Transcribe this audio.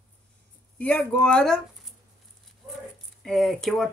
E agora que eu